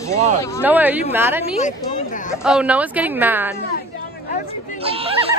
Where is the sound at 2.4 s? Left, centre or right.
Centre.